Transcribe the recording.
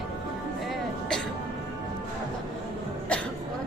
Pardon.